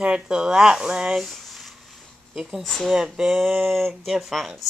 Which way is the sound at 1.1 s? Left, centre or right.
Centre.